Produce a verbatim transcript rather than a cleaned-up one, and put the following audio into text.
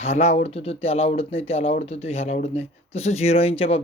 ह्याला आवडतो तो त्याला आवडत नाही, त्याला आवडतो तो ह्याला आवडत नाही. तसंच हिरोईनच्या बाबतीत.